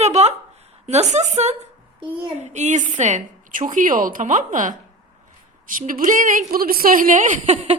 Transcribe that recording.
Merhaba. Nasılsın? İyiyim. İyisin. Çok iyi ol, tamam mı? Şimdi bu ne renk, bunu bir söyle.